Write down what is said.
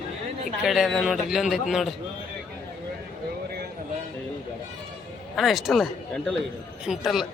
ಈ ಕಡೆ ಅದ ನೋಡ್ರಿ, ಇಲ್ಲೊಂದು ಐತಿ ನೋಡ್ರಿ. ಅಣ್ಣ, ಎಷ್ಟಲ್ಲ? ಎಂಟಲ್ಲ. ಎಂಟಲ್ಲ.